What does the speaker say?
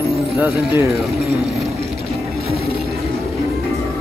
Doesn't do.